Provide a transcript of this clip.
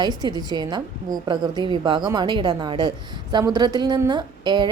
സ്ഥിതി ചെയ്യുന്ന ഭൂപ്രകൃതി വിഭാഗമാണ് ഇടനാട്. സമുദ്രത്തിൽ നിന്ന് 7.